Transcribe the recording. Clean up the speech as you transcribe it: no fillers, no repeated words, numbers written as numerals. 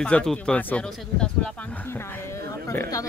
Già tutto, insomma. Ero seduta sulla panchina e ho approfittato.